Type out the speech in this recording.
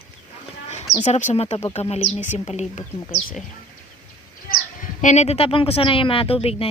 Ang sarap sa mata pagka malinis yung palibot mo, guys, eh. Yan, itatapon ko sana yung mga tubig na.